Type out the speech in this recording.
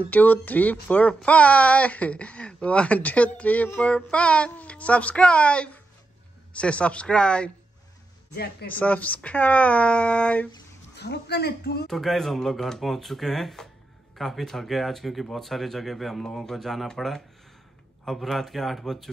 2 3 4 5 1 2 3 4 5। Subscribe, say subscribe, subscribe. तो guys हम लोग घर पहुंच चुके हैं। काफ़ी थक गए आज क्योंकि बहुत सारे जगह पे हम लोगों को जाना पड़ा। अब रात के 8 बज चुके।